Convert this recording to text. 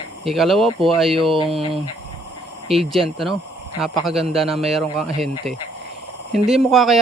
Ikalawa po ay yung agent, ano? Napakaganda na mayroon kang ahente. Hindi mo kakaya.